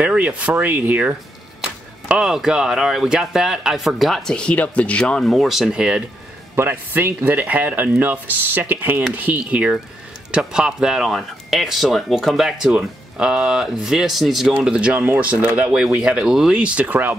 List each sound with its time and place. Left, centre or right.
0.0 s speech: centre
2.0 s speech: centre
5.2 s speech: centre
6.5 s speech: right; by 14.5 s centre
14.6 s speech: centre